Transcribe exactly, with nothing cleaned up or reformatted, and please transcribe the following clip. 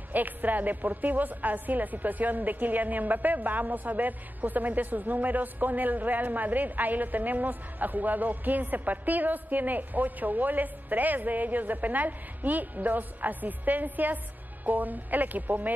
Extradeportivos. Así la situación de Kylian Mbappé. Vamos a ver justamente sus números con el Real Madrid. Ahí lo tenemos, ha jugado quince partidos, tiene ocho goles, tres de ellos de penal y dos asistencias con el equipo.